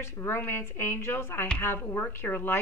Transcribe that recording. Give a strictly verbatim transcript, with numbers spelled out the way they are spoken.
Romance Angels, I have Work Your Life.